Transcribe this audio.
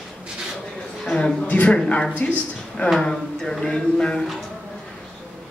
Different artists. Their name.